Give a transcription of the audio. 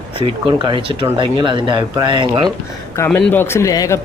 Sweet corn കഴിച്ചിട്ടുണ്ടെങ്കിൽ അതിന്റെ അഭിപ്രായങ്ങൾ comment ബോക്സിൽ.